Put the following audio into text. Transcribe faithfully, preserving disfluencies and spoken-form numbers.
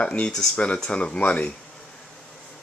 Need to spend a ton of money.